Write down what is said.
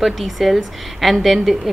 T cells, and then they